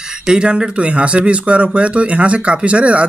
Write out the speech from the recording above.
800, तो यहाँ से भी स्क्वायर ऑफ हुआ है। तो यहाँ से काफ़ी सारे।